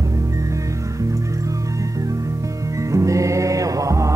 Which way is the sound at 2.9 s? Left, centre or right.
Right.